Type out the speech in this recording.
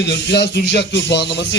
Ediyoruz. Biraz duracak tur puanlaması.